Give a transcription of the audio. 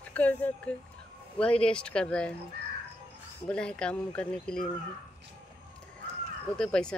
कर सकते। वही रेस्ट कर रहे हैं, बोला है काम वाम करने के लिए नहीं, वो तो पैसा।